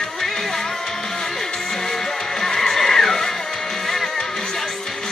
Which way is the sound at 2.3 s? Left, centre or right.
Centre.